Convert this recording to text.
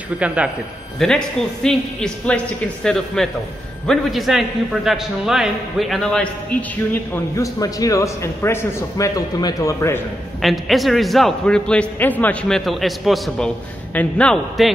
We conducted. The next cool thing is plastic instead of metal. When we designed new production line, we analyzed each unit on used materials and presence of metal-to-metal abrasion. And as a result, we replaced as much metal as possible. And now, thanks